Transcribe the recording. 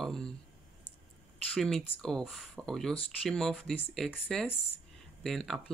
trim it off. I'll just trim off this excess, then apply.